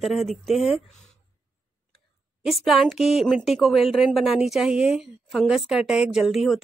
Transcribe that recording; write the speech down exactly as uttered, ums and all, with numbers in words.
तरह दिखते हैं। इस प्लांट की मिट्टी को वेल ड्रेन बनानी चाहिए, फंगस का अटैक जल्दी होता।